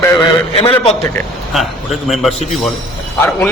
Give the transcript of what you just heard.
MLA পদ থেকে। হ্যাঁ, ওটা তো মেম্বারশিপই বলে। আর।